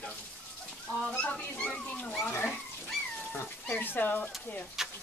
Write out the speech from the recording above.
Oh, the puppy is drinking the water. They're so cute.